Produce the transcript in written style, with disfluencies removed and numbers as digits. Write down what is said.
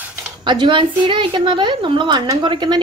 അജ്വാൻ seed കഴിക്കുന്നത് നമ്മൾ വണ്ണം കുറയ്ക്കുന്ന.